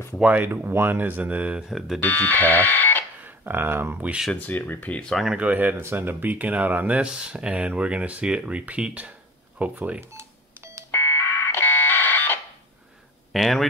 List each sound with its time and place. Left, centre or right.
0.2 s speech: right
0.5 s speech: right
1.7 s speech: centre
2.0 s speech: left
3.2 s speech: right
4.3 s speech: left
5.3 s speech: right
9.9 s telephone dialing: right
10.9 s fire alarm: left
13.3 s speech: centre